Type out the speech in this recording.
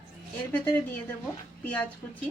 এর ভেতরে দিয়ে দেব পেঁয়াজ কুচি।